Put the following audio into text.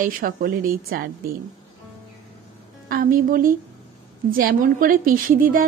সকলের এই 4 দিন। আমি বলি, যেমন করে পিসি দিদার।